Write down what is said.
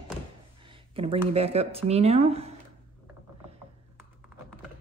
Gonna bring you back up to me now.